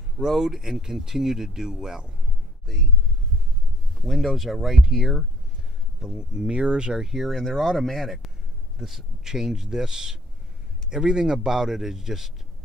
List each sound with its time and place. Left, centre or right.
0.3 s speech: centre
2.6 s a sound: centre
3.9 s a sound: centre
4.2 s speech: centre
6.1 s speech: right
6.9 s speech: centre
7.2 s speech: centre